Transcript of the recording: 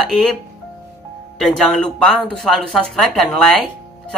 Gaib. Dan jangan lupa untuk selalu subscribe dan like.